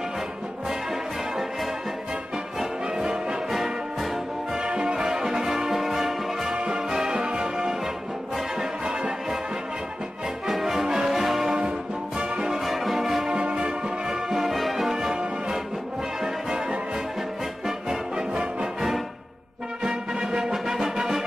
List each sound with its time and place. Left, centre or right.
2.6 s music: centre
3.4 s music: centre
4.6 s music: right
4.9 s music: centre
8.8 s music: right
10.4 s brass instrument: centre
12.2 s music: right
12.4 s music: centre
13.4 s music: right
13.7 s music: centre
16.2 s music: centre
16.5 s music: right
17.6 s music: centre
19.8 s music: centre